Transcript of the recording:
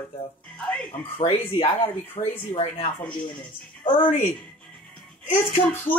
Though. I'm crazy. I gotta be crazy right now if I'm doing this. Ernie, it's complete.